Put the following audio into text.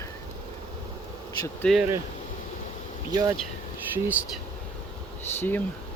4, 5, 6, 7.